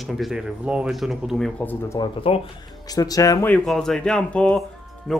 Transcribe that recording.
Kompjuteri vllavit, nuk po du me ju kallzu detaje për to. Kështu që më ju kallzoj idean, po.